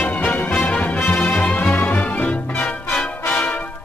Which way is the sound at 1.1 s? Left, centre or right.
Left.